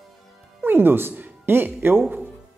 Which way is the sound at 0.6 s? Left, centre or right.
Right.